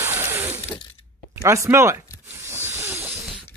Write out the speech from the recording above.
I smell it.